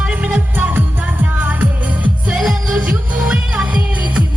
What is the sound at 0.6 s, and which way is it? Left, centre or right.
Music, right.